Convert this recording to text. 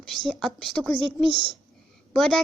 69 70. Bu arada.